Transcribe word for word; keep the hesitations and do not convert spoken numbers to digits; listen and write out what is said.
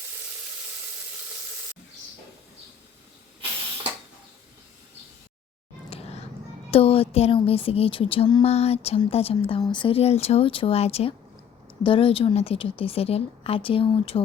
તો અત્યારે હું બેસી ગઈ છું જમવા. જમતા જમતા હું સિરિયલ જોઉં છું આજે. દરરોજ હું નથી જોતી સિરિયલ, આજે હું જોઉં.